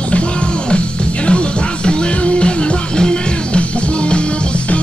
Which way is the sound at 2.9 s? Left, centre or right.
Left.